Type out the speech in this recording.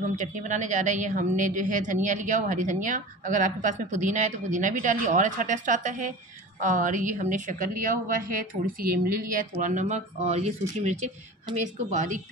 हम चटनी बनाने जा रहे हैं। ये हमने जो है धनिया लिया हुआ, हरी धनिया। अगर आपके पास में पुदीना है तो पुदीना भी डालिए और अच्छा टेस्ट आता है। और ये हमने शक्कर लिया हुआ है, थोड़ी सी इमली लिया है, थोड़ा नमक और ये सूखी मिर्चें। हमें इसको बारीक।